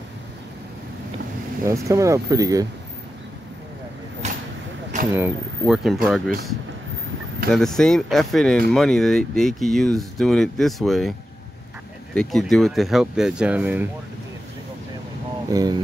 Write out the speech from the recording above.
Yeah, it's coming out pretty good. You know, work in progress. Now the same effort and money that they could use doing it this way, they could do it to help that gentleman and